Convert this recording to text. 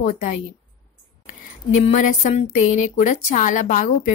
పోతాయి. నిమ్మరసం, తేనె కూడా చాలా బాగా ఉపయోగ.